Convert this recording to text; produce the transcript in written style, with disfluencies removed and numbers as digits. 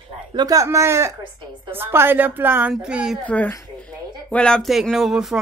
Look at my spider plant, people. Well, I've taken over from.